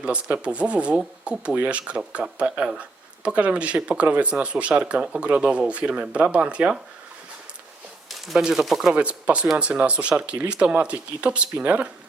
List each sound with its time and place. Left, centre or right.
0.0 s speech: centre
8.3 s speech: centre